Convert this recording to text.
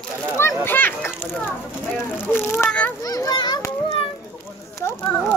One pack. Wow, wow, wow. So cool.